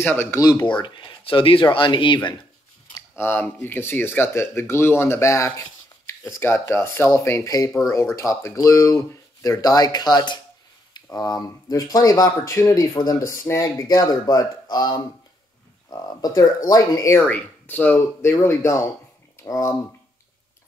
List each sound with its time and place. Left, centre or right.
0.0 s speech: left
0.4 s speech: left
0.7 s speech: left
3.2 s speech: left
5.6 s rub: left
6.7 s speech: left
17.2 s speech: left
18.3 s speech: left